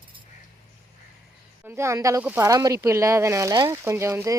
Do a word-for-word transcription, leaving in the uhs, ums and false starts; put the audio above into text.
வந்து அந்த அளவுக்கு பராமரிப்பு இல்லாதனால கொஞ்சம் வந்து.